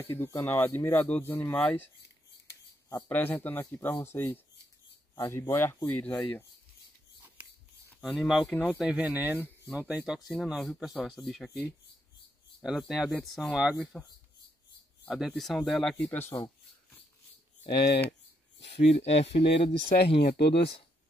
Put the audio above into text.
Aqui do canal Admirador dos Animais, apresentando aqui para vocês a jiboia arco-íris aí, ó. Animal que não tem veneno, não tem toxina não, viu, pessoal? Essa bicha aqui, ela tem a dentição áglifa. A dentição dela aqui, pessoal, é fileira de serrinha, todas.